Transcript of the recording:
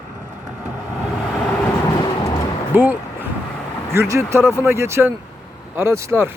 Bu Gürcü tarafına geçen araçlar.